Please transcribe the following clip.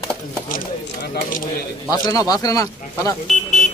భాస్కరన్న, భాస్కరన్న, తల.